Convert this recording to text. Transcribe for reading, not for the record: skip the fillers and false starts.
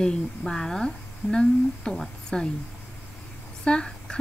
លេងបាល់ និងទាត់សី។ សិស្ស។